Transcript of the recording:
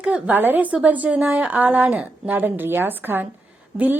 വളരെ സുപരിചിതനായ ആളാണ് നടൻ റിയാസ് ഖാൻ.